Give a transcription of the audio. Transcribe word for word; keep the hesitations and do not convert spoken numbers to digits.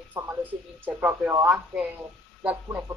Insomma, lo si evince proprio anche da alcune fotografie.